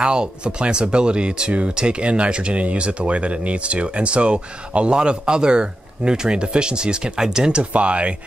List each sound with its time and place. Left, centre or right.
0.0 s speech: right
7.7 s speech: right